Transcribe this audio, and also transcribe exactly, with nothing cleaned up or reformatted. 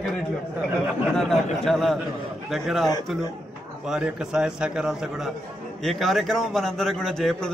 రెడ్లు కూడా నాకు చాలా దగ్గర ఆప్తులు. వారి యొక్క సహాయ సహకారాలతో కూడా ఈ కార్యక్రమం మనందరం కూడా జయప్రదం.